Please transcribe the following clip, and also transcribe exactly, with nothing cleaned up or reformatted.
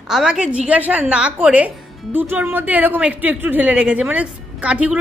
আমাকে জিজ্ঞাসা না করে দুটোর মধ্যে এরকম একটু একটু ঢেলে রেখেছে, মানে কাঠিগুলো।